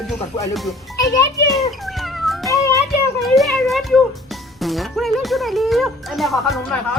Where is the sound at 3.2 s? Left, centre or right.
Centre.